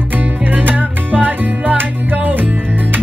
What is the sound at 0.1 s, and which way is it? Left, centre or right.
Music, right.